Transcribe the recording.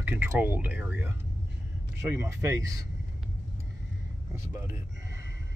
Controlled area. I'll show you my face. That's about it.